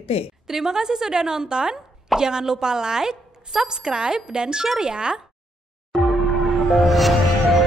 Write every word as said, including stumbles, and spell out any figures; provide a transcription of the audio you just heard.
Terima kasih sudah nonton. Jangan lupa like, subscribe, dan share ya.